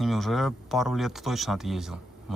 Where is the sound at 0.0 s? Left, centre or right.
Centre.